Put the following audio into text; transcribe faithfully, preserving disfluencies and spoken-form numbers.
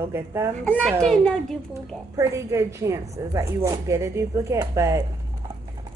You'll get them. I'm not so getting no duplicate. Pretty good chances that you won't get a duplicate, but